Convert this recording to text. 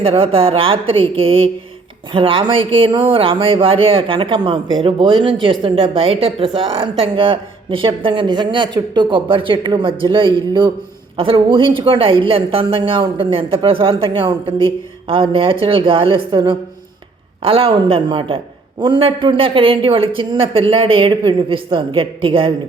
తర్వాత రాత్రికి రామయ్యకిను రామయ్య భార్య కనకమ్మ పేరు భోజనం చేస్తుంటే బయట ప్రశాంతంగా నిశ్శబ్దంగా నిజంగా చుట్టూ కొబ్బరి చెట్లు, మధ్యలో ఇల్లు. అసలు ఊహించుకోండి ఆ ఇల్లు ఎంత అందంగా ఉంటుంది, ఎంత ప్రశాంతంగా ఉంటుంది, ఆ నేచురల్ గాలి వస్తూను అలా ఉందన్నమాట. ఉన్నట్టుండి అక్కడ ఏంటి వాళ్ళకి చిన్న పిల్లాడి ఏడుపు వినిపిస్తోంది, గట్టిగా.